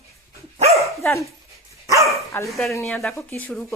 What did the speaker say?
যান আলুটা নিয়ে দেখো কি শুরু।